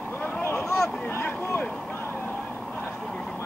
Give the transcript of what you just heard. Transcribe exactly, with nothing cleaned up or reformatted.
Лікуй!